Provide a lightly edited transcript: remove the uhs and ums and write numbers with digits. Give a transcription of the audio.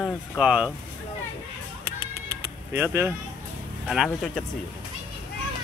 ស្គាល់ពេលអាណាទៅចូលចិត្តស៊ី។